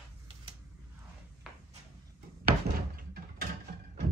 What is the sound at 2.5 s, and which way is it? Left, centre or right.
Door, right.